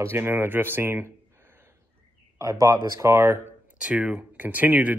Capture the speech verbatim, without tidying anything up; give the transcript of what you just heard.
I was getting in the drift scene. I bought this car to continue to